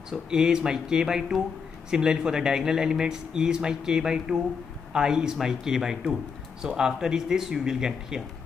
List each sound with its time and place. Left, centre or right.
0.1 s speech: centre